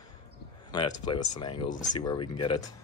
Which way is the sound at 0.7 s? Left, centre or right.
Centre.